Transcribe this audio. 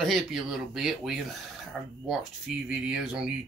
I'll help you a little bit. I watched a few videos on YouTube.